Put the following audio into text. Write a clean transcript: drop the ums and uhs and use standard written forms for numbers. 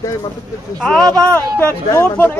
Aber der Sohn von